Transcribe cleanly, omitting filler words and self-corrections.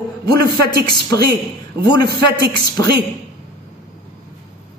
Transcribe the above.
Vous le faites exprès, vous le faites exprès.